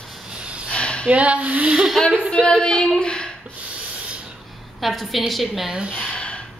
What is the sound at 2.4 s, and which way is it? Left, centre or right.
Female singing, centre.